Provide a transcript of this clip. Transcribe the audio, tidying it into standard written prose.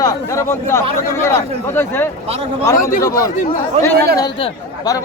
1350 কত হয়েছে? 1250 12।